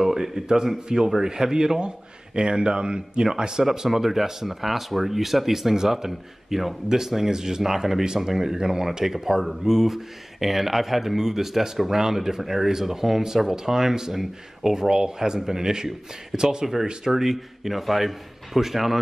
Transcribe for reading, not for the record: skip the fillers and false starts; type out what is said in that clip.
It doesn't feel very heavy at all. And, you know, I set up some other desks in the past where you set these things up and, you know, this thing is just not going to be something that you're going to want to take apart or move. And I've had to move this desk around to different areas of the home several times, and overall hasn't been an issue. It's also very sturdy. You know, if I push down on